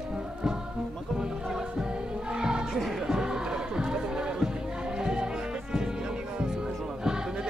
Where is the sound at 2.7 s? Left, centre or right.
Centre.